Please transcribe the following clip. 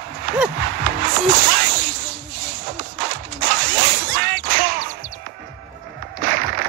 Ich hab ihn drin gesehen. Ich hab ihn drin gesehen.